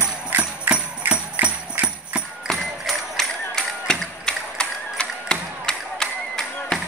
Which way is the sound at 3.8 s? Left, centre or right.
Centre.